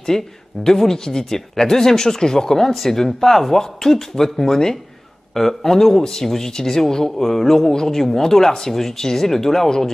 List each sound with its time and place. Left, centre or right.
0.1 s speech: centre